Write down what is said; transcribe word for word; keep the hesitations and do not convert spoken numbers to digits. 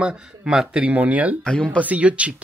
Matrimonial. Hay un pasillo chiquito.